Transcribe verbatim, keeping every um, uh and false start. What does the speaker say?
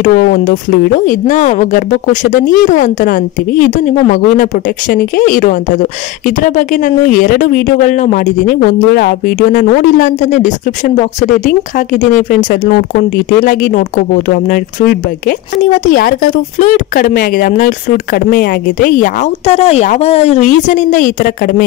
ಇರುವ ಒಂದು ಫ್ಲೂಯಿಡು. ಇದನ್ನ ಗರ್ಭಕೋಶದ ನೀರು ಅಂತ ಅಂತೀವಿ. ಇದು ನಿಮ್ಮ ಮಗುವಿನ ಪ್ರೊಟೆಕ್ಷನ್ಗೆ ಇರುವಂಥದ್ದು. ಇದರ ಬಗ್ಗೆ ನಾನು ಎರಡು ವಿಡಿಯೋಗಳನ್ನ ಮಾಡಿದ್ದೀನಿ. ಒಂದು ವೇಳೆ ಆ ವಿಡಿಯೋನ ನೋಡಿಲ್ಲ ಅಂತಂದ್ರೆ ಡಿಸ್ಕ್ರಿಪ್ಷನ್ ಬಾಕ್ಸಲ್ಲಿ ಲಿಂಕ್ ಹಾಕಿದ್ದೀನಿ ಫ್ರೆಂಡ್ಸ್, ಅಲ್ಲಿ ನೋಡ್ಕೊಂಡು ಡೀಟೇಲ್ ಆಗಿ ನೋಡ್ಕೋಬಹುದು ಅಮ್ನಾಯ್ಡ್ ಫ್ಲೂಯಿಡ್ ಬಗ್ಗೆ. ನಾನು ಇವತ್ತು ಯಾರಿಗಾದ್ರೂ ಫ್ಲೂಯಿಡ್ ಕಡಿಮೆ ಆಗಿದೆ, ಅಮ್ನಾಯ್ಡ್ ಫ್ಲೂಯಿಡ್ ಕಡಿಮೆ ಆಗಿದೆ, ಯಾವ ಥರ ಯಾವ ರೀಸನಿಂದ ಈ ಥರ ಕಡಿಮೆ.